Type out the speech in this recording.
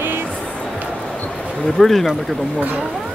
レブリーなんだけどもうね。